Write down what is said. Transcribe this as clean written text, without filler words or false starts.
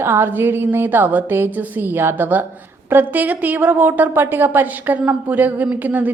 RJD നേതാവ് തേജസ്വി യാദവ്. പ്രത്യേക തീവ്ര വോട്ടർ പട്ടിക പരിഷ്കരണം പുരോഗമിക്കുന്നതിന്.